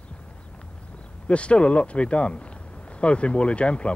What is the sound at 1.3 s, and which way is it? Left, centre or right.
Speech, left.